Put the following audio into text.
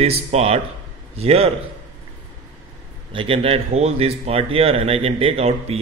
This part here. I can write whole this part here and I can take out P.